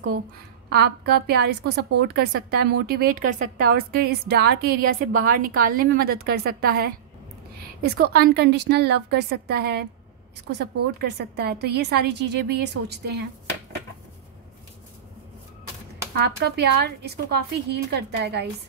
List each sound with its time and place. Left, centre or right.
0.7 s a woman's voice: right
16.2 s a woman's voice: right